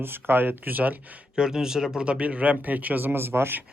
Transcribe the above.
Gayet güzel. Gördüğünüz üzere burada bir Rampage yazımız var.